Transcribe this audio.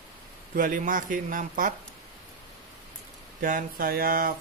25G64 dan saya